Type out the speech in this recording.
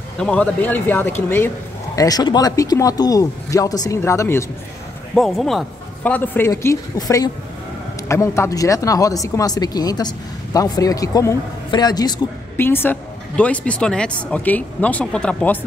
É uma roda bem aliviada aqui no meio. É show de bola, é pique moto de alta cilindrada mesmo. Bom, vamos lá. Falar do freio aqui. O freio é montado direto na roda, assim como a CB500. Tá? Um freio aqui comum. Freio a disco, pinça, dois pistonetes, ok? Não são contrapostos.